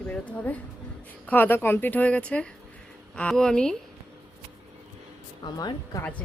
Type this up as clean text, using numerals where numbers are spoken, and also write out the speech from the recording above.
বেরোতে হবে। খাওয়া দাওয়া কমপ্লিট হয়ে গেছে। আর আমি আমার কাজে।